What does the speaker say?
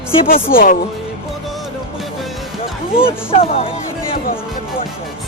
Всі по слову. Лучшего!